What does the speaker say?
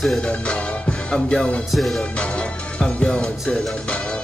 To the mall, I'm going to the mall, I'm going to the mall.